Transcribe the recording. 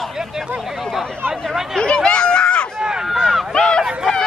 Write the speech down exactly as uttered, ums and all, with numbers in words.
You can do this!